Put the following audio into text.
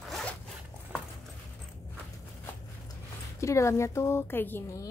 Jadi dalamnya tuh kayak gini.